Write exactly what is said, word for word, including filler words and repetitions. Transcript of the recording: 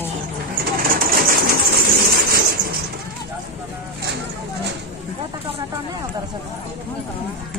कपडा टन्नै आउँदो रहेछ।